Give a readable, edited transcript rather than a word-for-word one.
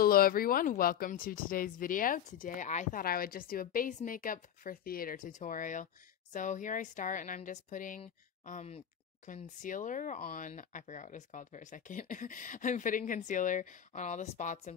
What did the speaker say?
Hello everyone, welcome to today's video. Today I thought I would just do a base makeup for theater tutorial. So here I start and I'm just putting concealer on, I forgot what it's called for a second. I'm putting concealer on all the spots and